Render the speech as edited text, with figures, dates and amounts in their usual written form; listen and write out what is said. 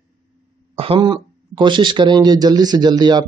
हम कोशिश करेंगे जल्दी से जल्दी आप।